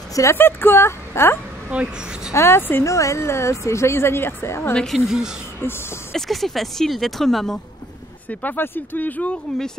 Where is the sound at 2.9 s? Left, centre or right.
Left.